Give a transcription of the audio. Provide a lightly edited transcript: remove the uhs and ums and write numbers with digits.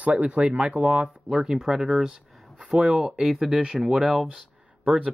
Slightly played Mycoloth, Lurking Predators, Foil 8th edition Wood Elves, Birds of